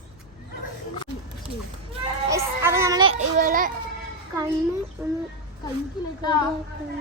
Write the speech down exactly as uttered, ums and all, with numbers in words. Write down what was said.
Guys, അപ്പൊ നമ്മള് ഇവളെ കണ്ണ് ഒന്ന്.